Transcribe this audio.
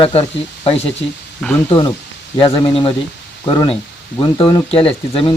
प्रकारची पैशाची गुंतवणूक या जमिनीमध्ये करू नये. गुंतवणूक केल्यास ती जमीन.